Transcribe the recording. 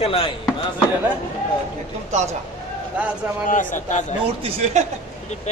নাই মাছ একদম তাজা। তাজা মানে তাজা। নড়তিছে।